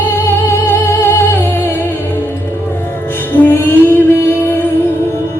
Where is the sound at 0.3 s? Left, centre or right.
Left.